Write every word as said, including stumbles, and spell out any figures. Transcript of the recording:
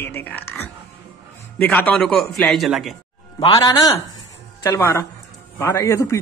ये देखा, दिखाता हूँ रुको फ्लैश जला के। बाहर आना, चल बाहर आ, बाहर आ। ये तो।